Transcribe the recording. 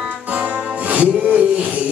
Hey.